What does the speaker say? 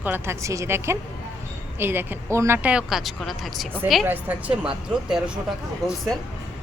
করা থাকছে। এই যে দেখেন, এই যে দেখেন, ওড়নাটায়ও কাজ করা থাকছে। ওকে, প্রাইস থাকছে মাত্র 1300 টাকা হোলসেল।